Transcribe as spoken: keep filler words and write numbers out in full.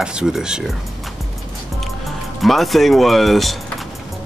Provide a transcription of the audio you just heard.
Have to this year. My thing was,